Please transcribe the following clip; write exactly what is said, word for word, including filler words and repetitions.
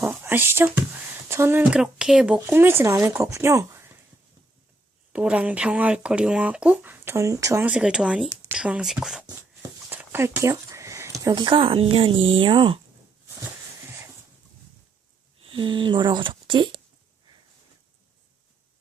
어, 아시죠? 저는 그렇게 뭐 꾸미진 않을 거고요. 노랑 병아리걸 이용하고 전 주황색을 좋아하니 주황색으로 하도록 할게요. 여기가 앞면이에요. 음, 뭐라고 적지?